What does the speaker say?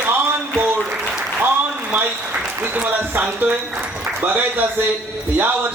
On board, on mic मी तुम्हाला सांगतोय, बघायचं असेल तर या वर्षी.